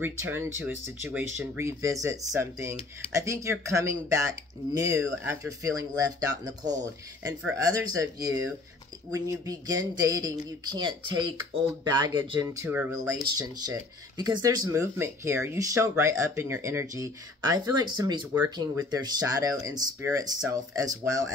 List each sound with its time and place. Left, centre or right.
0.0 s speech: centre